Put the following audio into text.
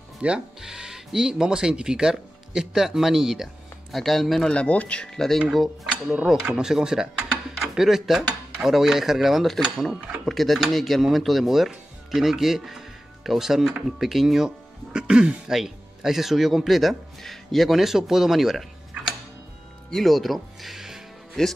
¿Ya? Y vamos a identificar esta manillita. Acá al menos la Bosch la tengo color rojo, no sé cómo será. Pero esta, ahora voy a dejar grabando el teléfono, porque esta tiene que al momento de mover, tiene que causar un pequeño... Ahí se subió completa. Y ya con eso puedo maniobrar. Y lo otro es